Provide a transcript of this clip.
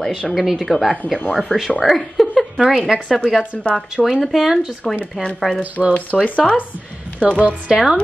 I'm gonna need to go back and get more for sure. All right, next up we got some bok choy in the pan. Just going to pan fry this little soy sauce till it wilts down.